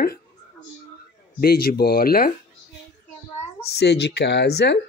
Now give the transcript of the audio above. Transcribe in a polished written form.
B de bola, C de casa.